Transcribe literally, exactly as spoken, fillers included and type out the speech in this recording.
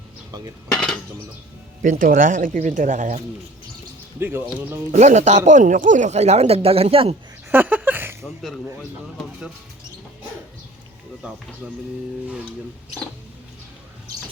Pangit. Pangit naman ako. Pintura? Nagpipintura kayo? Hmm. Hindi, gawa ko ng Wala, natapon. Ako, kailangan dagdagan yan. Counter. Gumawa ko ng counter. Tapos namin ni yan yan.